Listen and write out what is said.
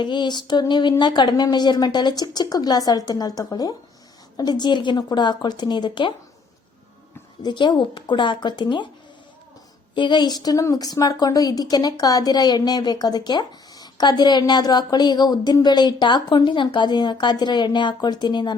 ಇಷ್ಟು ನೀವು ಇನ್ನೂ ಕಡಿಮೆ ಮೆಜರ್ಮೆಂಟಲ್ಲಿ ಚಿಕ್ಕ ಚಿಕ್ಕ ಗ್ಲಾಸ್ ಅಳತೆನಲ್ಲಿ ತೊಗೊಳ್ಳಿ. ನೋಡಿ, ಜೀರಿಗೆನೂ ಕೂಡ ಹಾಕ್ಕೊಳ್ತೀನಿ ಇದಕ್ಕೆ. ಇದಕ್ಕೆ ಉಪ್ಪು ಕೂಡ ಹಾಕ್ಕೊಳ್ತೀನಿ. ಈಗ ಇಷ್ಟನ್ನು ಮಿಕ್ಸ್ ಮಾಡಿಕೊಂಡು ಇದಕ್ಕೇ ಕಾದಿರೋ ಎಣ್ಣೆ ಬೇಕು. ಅದಕ್ಕೆ ಕಾದಿರೋ ಎಣ್ಣೆ ಆದರೂ ಹಾಕ್ಕೊಳ್ಳಿ. ಈಗ ಉದ್ದಿನಬೇಳೆ ಹಿಟ್ಟು ಹಾಕ್ಕೊಂಡು ನಾನು ಕಾದಿರೋ ಎಣ್ಣೆ ಹಾಕ್ಕೊಳ್ತೀನಿ ನಾನು.